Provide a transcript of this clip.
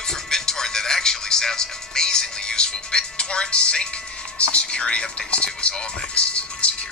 From BitTorrent that actually sounds amazingly useful. BitTorrent Sync. Some security updates too. It's all next on Secure.